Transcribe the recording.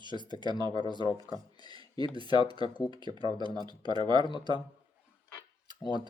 Щось таке, нова розробка. І десятка кубків, правда, вона тут перевернута. От.